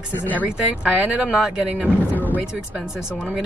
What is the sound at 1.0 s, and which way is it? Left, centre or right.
Speech, right.